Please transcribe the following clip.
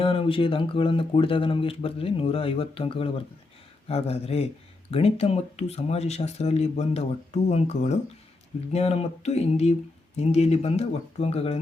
ವಿಷಯದ ಅಂಕಗಳನ್ನು ಕೂಡಿದಾಗ ನಮಗೆ ಎಷ್ಟು ಬರ್ತದೆ? 150 ಅಂಕಗಳು ಬರ್ತದೆ. ಹಾಗಾದರೆ ಗಣಿತ ಮತ್ತು ಸಮಾಜಶಾಸ್ತ್ರದಲ್ಲಿ ಬಂದ ಒಟ್ಟು ಅಂಕಗಳು ವಿಜ್ಞಾನ ಮತ್ತು ಹಿಂದಿಯಲ್ಲಿ ಬಂದ ಒಟ್ಟು ಅಂಕಗಳಿಂದ.